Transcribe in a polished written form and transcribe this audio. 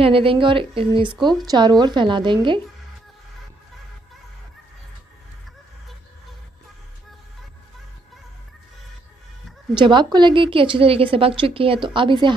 रहने देंगे और इसको चारों ओर फैला देंगे। जब आपको लगे कि अच्छी तरीके से पक चुकी है तो अब इसे